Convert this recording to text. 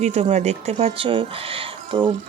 তোমরা দেখতে পাচ্ছ। তো।